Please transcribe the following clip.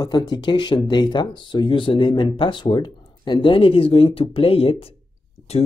authentication data, so username and password, and then it is going to play it to